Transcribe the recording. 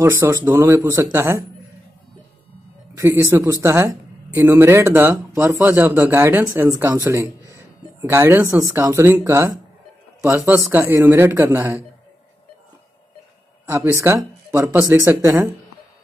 और शॉर्ट्स दोनों में पूछ सकता है। फिर इसमें पूछता है enumerate the purpose of the guidance and counselling. Guidance and counselling का पर्पस का इनुमरेट करना है। आप इसका पर्पस लिख सकते हैं।